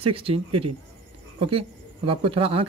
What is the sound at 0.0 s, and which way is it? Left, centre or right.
Speech, right.